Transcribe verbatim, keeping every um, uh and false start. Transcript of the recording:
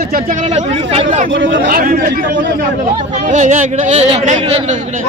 चर्चा करायला तुम्ही साईडला. ए, या इकडे, ए, या इकडे, इकडे, इकडे.